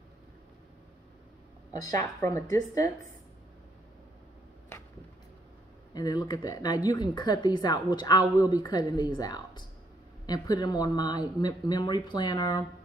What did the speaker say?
A shot from a distance. And then look at that. Now you can cut these out, which I will be cutting these out and put them on my memory planner.